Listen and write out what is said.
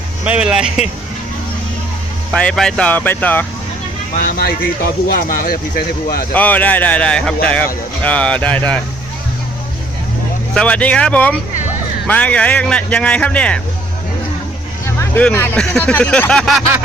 ไม่เป็นไร ไปไปต่อไปต่อ มาอีกทีตอนผู้ว่ามาก็จะ present ให้ผู้ว่าจะ อ๋อได้ได้ได้ครับได้ครับได้ได้สวัสดีครับผม มาไงยังไงครับเนี่ย อึ้ง